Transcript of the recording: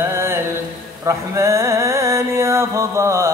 الرحمن أفضل.